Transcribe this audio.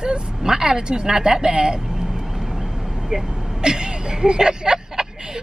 My attitude's not that bad. Yeah.